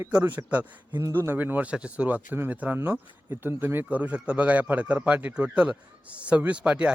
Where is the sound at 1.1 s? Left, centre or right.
Right.